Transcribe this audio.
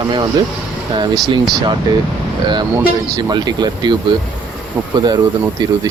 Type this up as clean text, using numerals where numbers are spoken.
எல்லாமே வந்து whistling shot, 3 inch multi colour tube, 30 60 120.